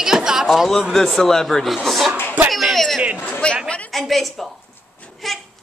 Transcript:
All of the celebrities. Wait. Wait, what is And baseball. Hit.